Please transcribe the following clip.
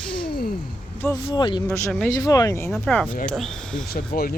Powoli możemy iść wolniej, naprawdę. No jak bym szedł wolniej,